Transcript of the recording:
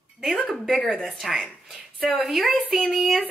They look bigger this time. So if you guys seen these